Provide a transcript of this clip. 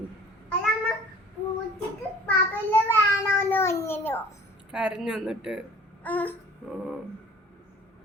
അതമ്മ പൂച്ചക്ക് ബബിള് വേണോന്ന് പറഞ്ഞു. കരഞ്ഞു വന്നിട്ട്. ആ. ആ.